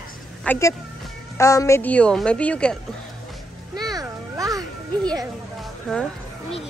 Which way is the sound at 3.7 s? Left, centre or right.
Centre.